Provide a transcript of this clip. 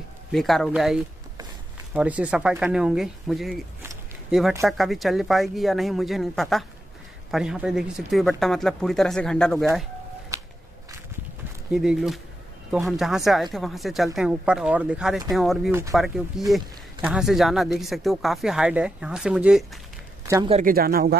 बेकार हो गया है और इसे सफाई करने होंगे मुझे। ये भट्टा कभी चल पाएगी या नहीं मुझे नहीं पता, पर यहाँ पे देख ही सकते हो ये भट्टा मतलब पूरी तरह से खंडर हो गया है, ये देख लो। तो हम जहाँ से आए थे वहाँ से चलते हैं ऊपर और दिखा देते हैं और भी ऊपर, क्योंकि ये यहाँ से जाना देख ही सकते हो काफ़ी हाइट है, यहाँ से मुझे जंप करके जाना होगा।